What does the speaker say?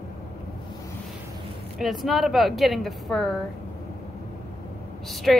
And it's not about getting the fur straight.